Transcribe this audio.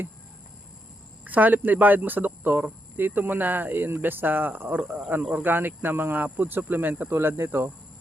Sa halip na ibayad mo sa doktor, dito mo na i-invest sa organic na mga food supplement katulad nito.